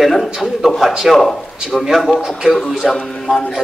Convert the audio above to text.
때는 참 높았죠. 지금이야 뭐 국회의장만.